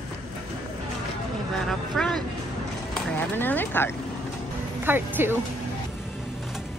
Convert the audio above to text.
Leave that up front. Grab another cart. Cart two.